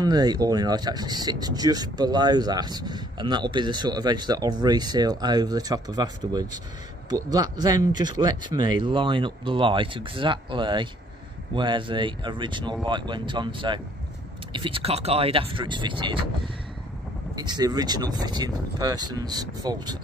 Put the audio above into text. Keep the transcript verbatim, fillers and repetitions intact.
The awning light actually sits just below that, and that will be the sort of edge that I'll reseal over the top of afterwards. But that then just lets me line up the light exactly where the original light went on. So if it's cockeyed after it's fitted, it's the original fitting person's fault.